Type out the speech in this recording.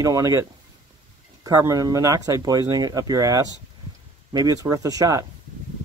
You don't want to get carbon monoxide poisoning up your ass. Maybe it's worth a shot.